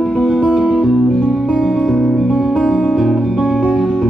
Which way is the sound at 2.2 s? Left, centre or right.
Centre.